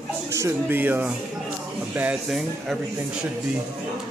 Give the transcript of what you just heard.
Shouldn't be a bad thing. Everything should be.